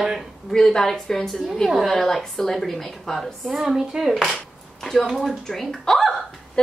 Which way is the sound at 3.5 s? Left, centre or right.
Centre.